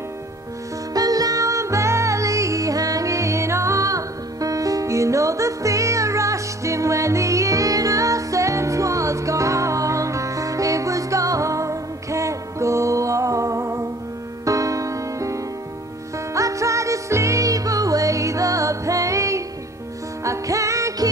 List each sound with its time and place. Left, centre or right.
0.9 s music: right